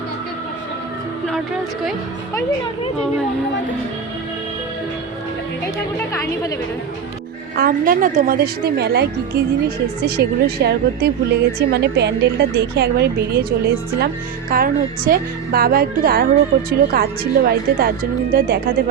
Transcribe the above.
নটরাজ কই? ওই যে নটরাজ, এই ঠাকুরটা কার্নিভালে বেরোয়। আমরা না তোমাদের সাথে মেলায় কী কী জিনিস এসছে সেগুলো শেয়ার করতেই ভুলে গেছি। মানে প্যান্ডেলটা দেখে একবারে বেরিয়ে চলে এসেছিলাম, কারণ হচ্ছে বাবা একটু তাড়াহুড়ো করছিল, কাজ ছিল বাড়িতে, তার জন্য কিন্তু আর দেখাতে।